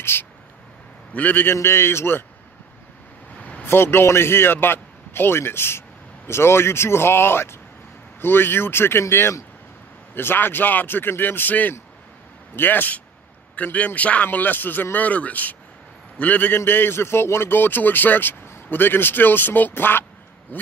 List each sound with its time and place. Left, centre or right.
0.0 s a man's voice: left
3.6 s a man's voice: left
10.1 s a man's voice: left